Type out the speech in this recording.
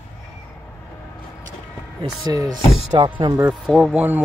This is stock number 411.